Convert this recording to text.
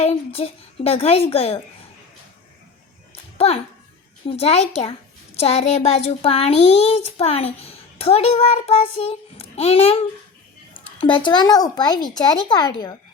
જ ડઘાઈ ગયો. પણ જાય ક્યાં? ચારે બાજુ પાણી જ પાણી. થોડી વાર પછી એણે બચવાનો ઉપાય વિચારી કાઢ્યો.